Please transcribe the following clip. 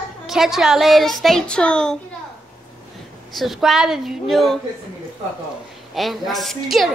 Catch y'all later. Stay tuned. Subscribe if you new. And let's get it.